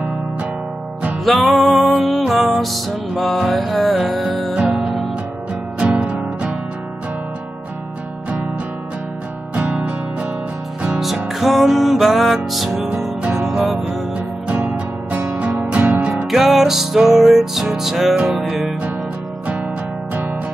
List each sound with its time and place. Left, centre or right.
1.2 s music: centre
5.9 s music: right
9.6 s music: centre
11.2 s music: centre
15.7 s music: right
16.3 s music: centre